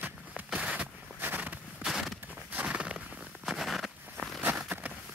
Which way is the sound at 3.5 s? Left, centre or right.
Centre.